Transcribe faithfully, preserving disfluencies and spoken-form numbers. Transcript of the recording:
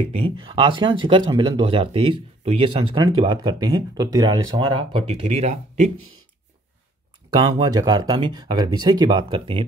देखते हैं आसियान शिखर सम्मेलन दो हज़ार तेईस, तो ये संस्करण की बात करते हैं तो तिरालीसवां रहा, तैंतालीस रहा, ठीक। कहाँ हुआ? जकार्ता में। अगर विषय की बात करते हैं।